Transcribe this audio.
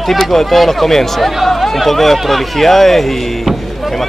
Típico de todos los comienzos, un poco de desprolijidades y me imagino.